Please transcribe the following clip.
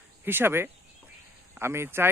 হিসাবে আমি চাই।